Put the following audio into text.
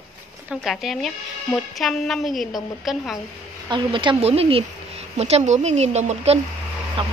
Thông cảm cho em nhé. 150.000 đồng một cân hoàng, 140.000, 140.000 đồng một cân.